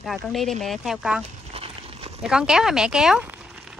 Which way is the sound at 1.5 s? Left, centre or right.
Right.